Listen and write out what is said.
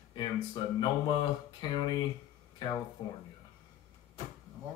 In Sonoma County, California. All